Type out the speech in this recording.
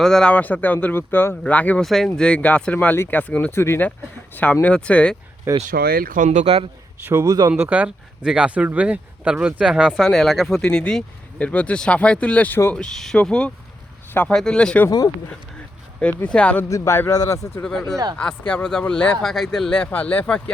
যারা যারা আমার সাথে অন্তর্ভুক্ত, রাকিব হোসেন যে গাছের মালিক, আজকে কোনো চুরি না। সামনে হচ্ছে সয়েল খন্দকার, সবুজ অন্ধকার যে গাছে উঠবে। তারপর হচ্ছে হাসান এলাকার প্রতিনিধি। এরপর হচ্ছে সাফাইতুল্লাহ সফু, সাফাইতুল্লাহ সফু। এর পিছে আরো দুই ভাই ব্রাদার আছে, ছোট ভাই ব্রাদার। আজকে আমরা যাবো লেফা খাইতে। লেফা লেফা কি?